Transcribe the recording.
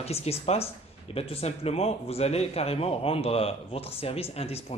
Qu'est-ce qui se passe? Eh bien, tout simplement, vous allez carrément rendre votre service indisponible.